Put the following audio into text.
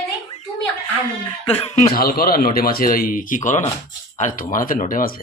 তুমি আনো। ঝাল করো আর নোটে মাছের ওই কি করো না, আর তোমার হাতে নোটে মাছ।